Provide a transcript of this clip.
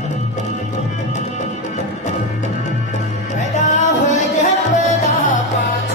पैदा हो गया पैदा।